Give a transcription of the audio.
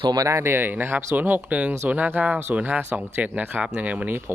โทรมาได้เลยนะครับ 0610590527 นะครับ ยังไงวันนี้ผม